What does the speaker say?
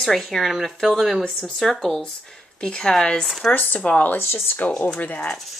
Right here, and I'm going to fill them in with some circles because, first of all, let's just go over that.